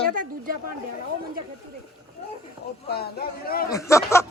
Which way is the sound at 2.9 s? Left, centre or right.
Left.